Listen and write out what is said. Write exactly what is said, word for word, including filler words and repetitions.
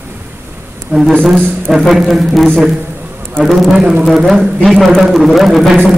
And this is effect and preset. Adobe நமக்காக டிஃபால்ட்டாக கொடுக்குற எஃபெக்ட்ஸ்.